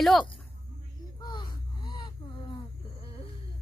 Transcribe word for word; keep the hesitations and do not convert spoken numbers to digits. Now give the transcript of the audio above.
ลูก